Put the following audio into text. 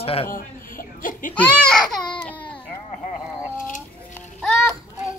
Head.